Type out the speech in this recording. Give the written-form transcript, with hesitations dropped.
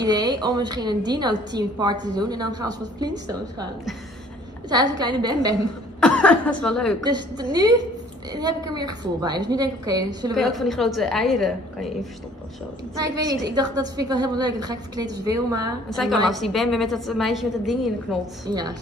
Idee om misschien een dino team party te doen en dan gaan ze wat Flintstones gaan. Dus hij is een kleine Bam Bam. Dat is wel leuk. Dus nu heb ik er meer gevoel bij. Dus nu denk ik, oké, zullen we... Kun je ook van die grote eieren kan je in verstoppen of zo? Nou, ik weet niet. Ik dacht, dat vind ik wel helemaal leuk. Dan ga ik verkleed als Wilma. En zij kan als die Bam Bam met dat meisje met dat ding in de knot. Ja.